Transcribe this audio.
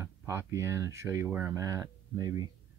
Pop you in and show you where I'm at, maybe.